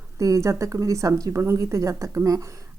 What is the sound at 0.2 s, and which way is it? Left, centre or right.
Speech, right.